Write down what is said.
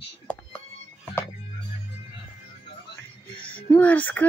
Морская.